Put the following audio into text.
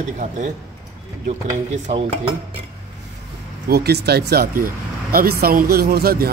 दिखाते हैं जो क्रैंक की साउंड थी वो किस टाइप से आती है। अब इस साउंड को थोड़ा सा ध्यान।